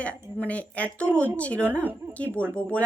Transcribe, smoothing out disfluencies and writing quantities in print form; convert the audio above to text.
মানে এত রোদ ছিল না, কি বলবো।